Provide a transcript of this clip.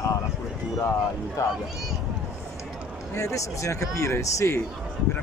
La cultura in Italia. E adesso bisogna capire se